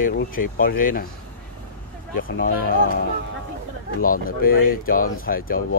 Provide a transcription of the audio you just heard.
Lub tsev pob zeb na, ces qhov no los ntawm peb cov ntxhais cov vauv.